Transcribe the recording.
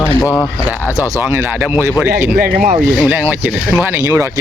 บ่ละเอาสองนี่ล่ะเดี๋ยวหมูสิบ่ได้กิน แรงจะมาเอาอีก แรงมากินบ่ทันได้หิวดอก